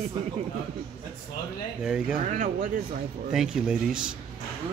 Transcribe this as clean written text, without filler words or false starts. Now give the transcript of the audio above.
That's slow today? There you go. I don't know what is life worth. Thank you, ladies.